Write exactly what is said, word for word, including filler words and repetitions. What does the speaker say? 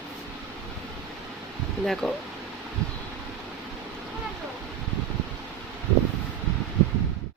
দেখো।